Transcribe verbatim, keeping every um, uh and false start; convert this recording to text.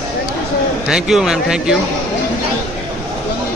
Thank you ma'am, thank you.